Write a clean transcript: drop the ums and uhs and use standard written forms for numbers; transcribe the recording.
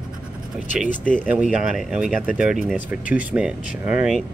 We chased it and we got it, and we got the dirtiness for 2 smidge. All right.